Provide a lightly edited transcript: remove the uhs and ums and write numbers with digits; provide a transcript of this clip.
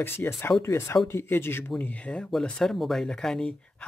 S7 و S7 Edge یش بوونی هەیە و لەسەر مۆبایلەکانی.